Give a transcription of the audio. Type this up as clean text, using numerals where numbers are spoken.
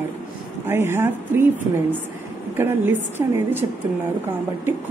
I have three friends. ఇక్కడ list అనేది చెప్తున్నారు కాబట్టి.